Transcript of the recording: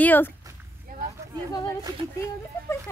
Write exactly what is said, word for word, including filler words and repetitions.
Sí, son de los chiquitillos.